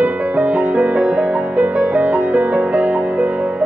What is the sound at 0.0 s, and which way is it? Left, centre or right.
Music, right.